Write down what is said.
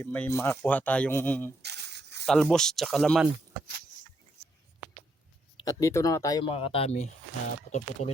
May makuha tayong talbos tsaka laman. At dito na nga tayo, mga katami, putol-putulin.